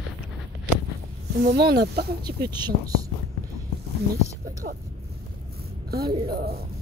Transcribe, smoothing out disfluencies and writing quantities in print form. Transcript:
Au moment, on n'a pas un petit peu de chance. Mais c'est pas grave. Alors.